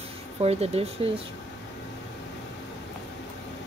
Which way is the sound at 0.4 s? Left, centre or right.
Right.